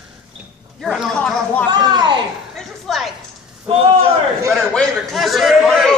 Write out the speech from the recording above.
You're a cock blocker. 5. Here's your flag. 4. You better wave it, 'cause you're gonna